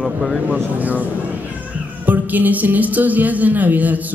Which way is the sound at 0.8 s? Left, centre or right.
Right.